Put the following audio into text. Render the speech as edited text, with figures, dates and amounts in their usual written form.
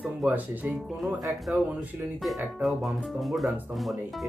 স্তম্ভ আছে, সেই কোনো একটাও অনুশীলনীতে একটাও বাম স্তম্ভ ডান স্তম্ভ নেই।